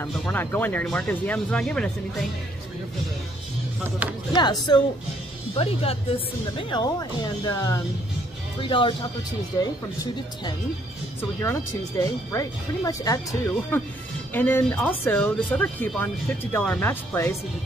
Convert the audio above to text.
But we're not going there anymore because Yum's not giving us anything. Yeah, so Buddy got this in the mail, and $3 Taco Tuesday from 2 to 10. So we're here on a Tuesday, right? Pretty much at 2. And then also this other coupon, $50 match play. So you